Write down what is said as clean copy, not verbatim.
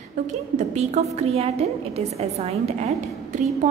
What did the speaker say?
Okay, the peak of creatine, it is assigned at 3.